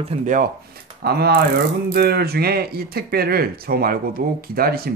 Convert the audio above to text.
텐데요. 아마 여러분들 중에 이 택배를 저 말고도 기다리신